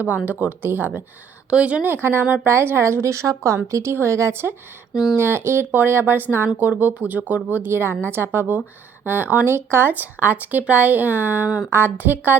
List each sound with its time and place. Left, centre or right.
0.3 s speech: right
1.5 s a woman's voice: centre
1.9 s a woman's voice: right